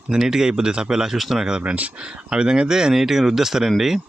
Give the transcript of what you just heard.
నీట్గా అయిపోద్ది తపేలా. చూస్తున్నారు కదా ఫ్రెండ్స్, ఆ విధంగా అయితే నీట్గా రుద్దేస్తారండి.